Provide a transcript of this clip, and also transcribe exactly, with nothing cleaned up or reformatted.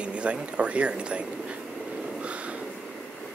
Anything or hear anything.